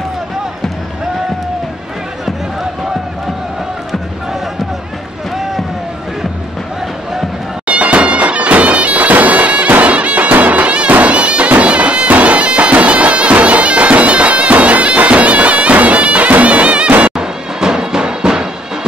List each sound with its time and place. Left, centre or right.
7.6 s bagpipes: right
17.1 s music: centre